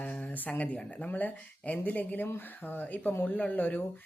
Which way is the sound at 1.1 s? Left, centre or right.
Left.